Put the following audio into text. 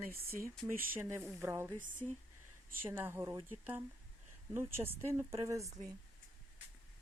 Не всі, ми ще не убрали всі, ще на городі там. Ну, частину привезли.